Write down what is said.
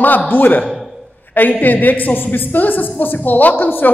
Madura. É entender que são substâncias que você coloca no seu